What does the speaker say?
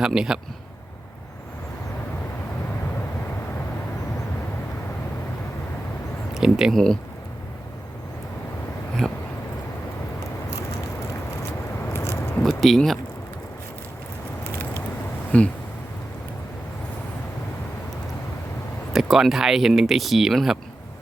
ครับนี่ครับ เห็นแต่หู ครับ บติงครับ แต่ก่อนไทยเห็นตั้งแต่ขี่มันครับ